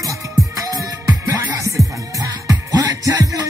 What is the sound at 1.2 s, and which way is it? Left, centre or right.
Music, right.